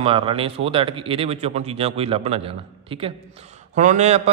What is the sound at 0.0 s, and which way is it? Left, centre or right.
A man's voice, centre.